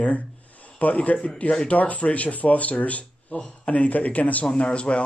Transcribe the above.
But you got your dark fruits, your Foster's, and then you got your Guinness on there as well.